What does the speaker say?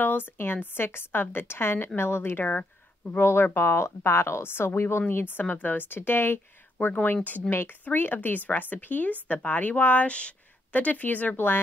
And 6 of the 10 milliliter rollerball bottles. So we will need some of those today. We're going to make 3 of these recipes, the body wash, the diffuser blend,